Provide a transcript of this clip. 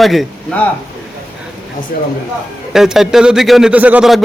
নাকি? না, আছে আলহামদুলিল্লাহ। এই চারটা যদি কেউ নিতেছে কত রাখবে?